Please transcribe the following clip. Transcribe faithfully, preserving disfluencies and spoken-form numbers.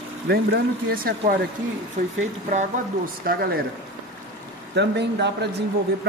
Lembrando que esse aquário aqui foi feito para água doce, tá, galera? Também dá para desenvolver para